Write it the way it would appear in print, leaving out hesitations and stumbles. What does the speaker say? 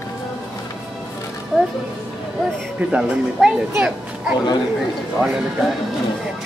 Peter, let me check.